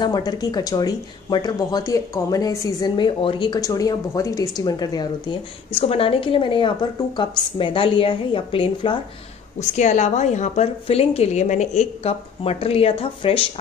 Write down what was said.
मटर की कचौड़ी। मटर बहुत ही कॉमन है इस सीज़न में और ये कचौड़ियाँ बहुत ही टेस्टी बनकर तैयार होती हैं। इसको बनाने के लिए मैंने यहाँ पर 2 कप्स मैदा लिया है या प्लेन फ्लावर। उसके अलावा यहाँ पर फिलिंग के लिए मैंने 1 कप मटर लिया था फ्रेश।